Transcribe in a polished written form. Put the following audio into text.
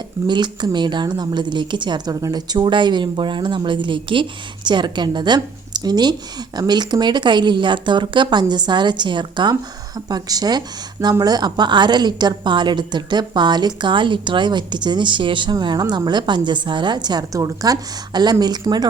Milk മെയ്ഡാണ് നമ്മളിതിലേക്ക് ചേർത്ത് കൊടുക്കേണ്ടത്. ചൂടായി വരുമ്പോഴാണ് നമ്മളിതിലേക്ക് ചേർക്കേണ്ടത്. ഇനി മിൽക്ക് മെയ്ഡ് കയ്യിലില്ലാത്തവർക്ക് പഞ്ചസാര ചേർക്കാം. പക്ഷേ നമ്മൾ അപ്പോൾ 1/2 ലിറ്റർ പാലെടുത്തിട്ട് പാല് 1/4 ലിറ്ററായി വറ്റിച്ചതിന് ശേഷം വേണം നമ്മൾ പഞ്ചസാര ചേർത്ത് കൊടുക്കാൻ. അല്ല, മിൽക്ക് മെയ്ഡ്.